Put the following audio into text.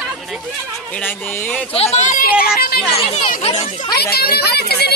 एडाइंदे।